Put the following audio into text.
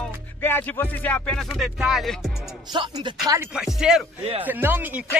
Ganhar de vocês é apenas um detalhe. Só um detalhe, parceiro. Cê não me entende.